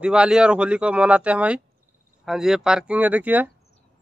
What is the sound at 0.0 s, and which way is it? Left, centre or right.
Speech, centre.